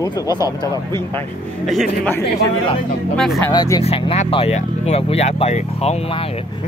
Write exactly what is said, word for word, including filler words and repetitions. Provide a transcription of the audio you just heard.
รู้สึกว่าสอบมันจะแบบวิ่งไปไอ้เหี้ยนี่ไม่ไอ้เหี้ยนี่หลับ แม่งแข็งจริงแข็งหน้าต่อยอ่ะกูแบบกูอยากต่อยท้องมากเลย